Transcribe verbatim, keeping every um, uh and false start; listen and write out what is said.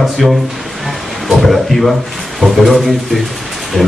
Acción operativa, posteriormente en